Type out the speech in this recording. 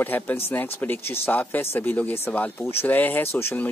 What happens next? पर एक चीज़ साफ है, सभी लोग ये सवाल पूछ रहे हैं। सोशल।